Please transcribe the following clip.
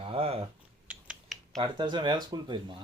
அடுத்த வருஷம் வேற ஸ்கூல் போயிருமா?